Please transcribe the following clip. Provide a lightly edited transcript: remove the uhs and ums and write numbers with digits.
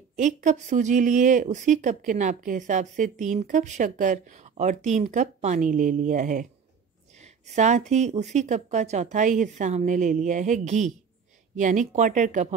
1 cup सूजी लिए, उसी कप के नाप के हिसाब से 3 कप शक्कर और 3 कप पानी ले लिया है। साथ ही उसी कप का चौथाई हिस्सा हमने ले लिया है घी, यानी क्वार्टर कप।